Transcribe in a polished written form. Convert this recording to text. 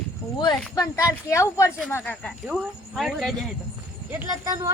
ઓય, પણ તાર કેવું પડશે મારા કાકા. એવું હે? હા, કહી દે તો. એટલે તને.